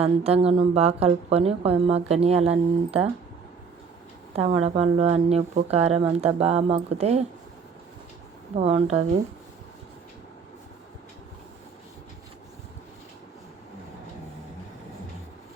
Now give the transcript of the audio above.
అంతంగా బాగా కలుపుకొని కొంచెం మగ్గని అలా అంతా టమాటా పండ్లు అన్నీ ఉప్పు కారం అంతా బాగా మగ్గితే బాగుంటుంది.